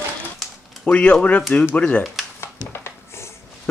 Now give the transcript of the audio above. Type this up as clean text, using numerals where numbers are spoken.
What are you opening up, dude? What is that?